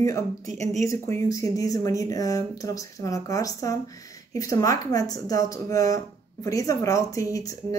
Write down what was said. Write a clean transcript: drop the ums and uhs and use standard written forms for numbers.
Nu in deze conjunctie, in deze manier ten opzichte van elkaar staan, heeft te maken met dat we voor eens en voor altijd